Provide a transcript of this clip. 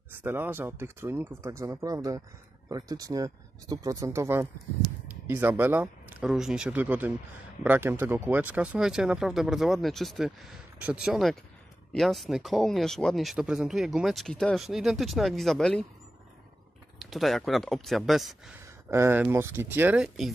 stelaża, od tych trójników, także naprawdę praktycznie 100% Izabela. Różni się tylko tym brakiem tego kółeczka. Słuchajcie, naprawdę bardzo ładny, czysty przedsionek, jasny kołnierz, ładnie się to prezentuje, gumeczki też, no identyczne jak w Izabeli. Tutaj akurat opcja bez moskitiery i